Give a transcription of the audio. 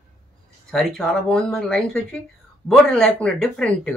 Sorry చాలా బాగుంది. మనకి లైన్స్ వచ్చి బోర్డర్ లేకుండా డిఫరెంట్గా.